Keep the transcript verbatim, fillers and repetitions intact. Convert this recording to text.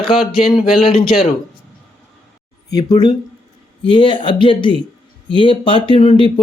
ప్రకాష్ జైన్ వెల్లడించారు. ఇప్పుడు ఏ అభ్యర్థి ఏ పార్టీ నుండి.